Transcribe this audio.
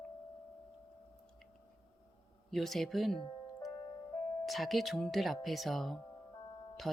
요셉은 자기 종들 앞에서 더